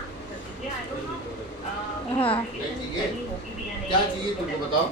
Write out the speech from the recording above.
हाँ। नहीं चाहिए? क्या चाहिए तुमको बताओ।